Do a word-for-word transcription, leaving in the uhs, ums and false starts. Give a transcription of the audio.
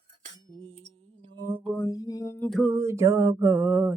Dinabandhu Jagat.